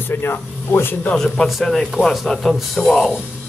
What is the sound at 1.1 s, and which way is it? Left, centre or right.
A man's voice, centre.